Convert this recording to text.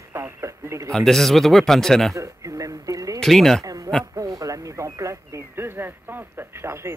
And this is with the whip antenna. Cleaner.